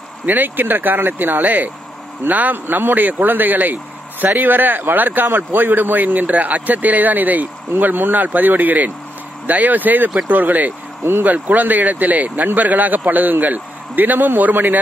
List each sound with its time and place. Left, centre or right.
0.3 s a man's voice: right
11.1 s speech: right
11.4 s a man's voice: right